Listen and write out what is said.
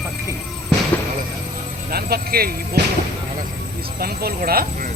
దాని పక్కే ఈ పోల్ కూడా, ఈ స్పన్ పోల్ కూడా.